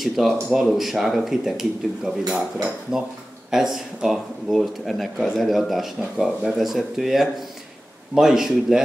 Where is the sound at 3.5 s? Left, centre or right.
Centre.